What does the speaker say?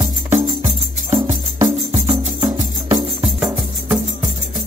(no speech)